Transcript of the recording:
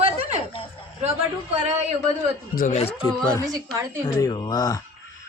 હતું ને, રોબોટ ઉપર એવું બધું હતું. જો ગાઈસ, પેપર. અમે શીખવાડતી. અરે વાહ.